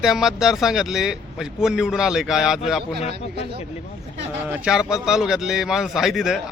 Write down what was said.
त्या मतदारसंघातले म्हणजे कोण निवडून आलंय काय आज आपण 4-5 तालुक्यातले माणसं आहे तिथं.